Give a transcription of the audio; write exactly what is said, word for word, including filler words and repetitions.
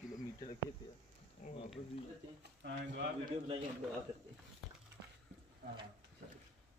Kilometre रखे थे वहाँ पर भी हाँ, दुआ। वीडियो बनाई, हम दुआ करते हैं। हाँ।